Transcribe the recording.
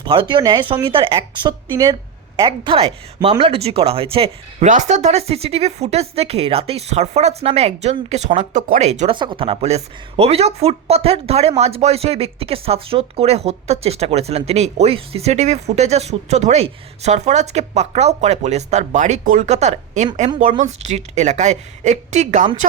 ভারতীয় ন্যায় সংহিতার 103-1 ধারায় মামলা রুজু করা হয়েছে। রাস্তার ধারে সিসিটিভি ফুটেজ দেখে রাতেই সরফরাজ নামে একজনকে শনাক্ত করে জোড়াসাঁকো থানা পুলিশ। অভিযোগ, ফুটপাথের ধারে মাঝবয়সী ওই ব্যক্তিকে শ্বাসরোধ করে হত্যার চেষ্টা করেছিলেন তিনি। ওই সিসিটিভি ফুটেজের সূত্র ধরেই সরফরাজকে পাকড়াও করে পুলিশ। তার বাড়ি কলকাতার এম এম বর্মন স্ট্রিট এলাকায়। একটি গামছা।